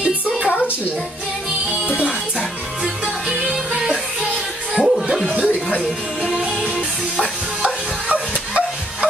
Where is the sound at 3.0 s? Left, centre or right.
Centre.